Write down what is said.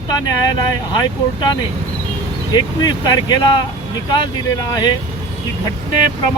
न्यायालय हायकोर्टाने 21 तारखेला निकाल दिलेला आहे की घटनेप्रमाणे.